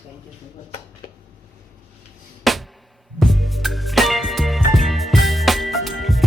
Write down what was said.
Thank you so much.